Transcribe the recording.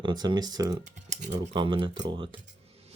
Це місце руками не трогати.